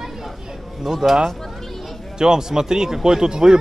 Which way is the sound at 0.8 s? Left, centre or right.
Centre.